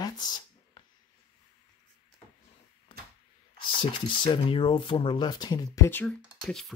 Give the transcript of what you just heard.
67-year-old former left-handed pitcher, pitched for